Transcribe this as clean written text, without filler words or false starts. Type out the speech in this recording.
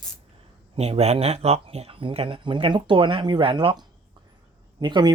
เนี่ยแหวนนะล็อกเนี่ยเหมือนกันนะเหมือนกันทุกตัวนะมีแหวนล็อก นี่ก็มี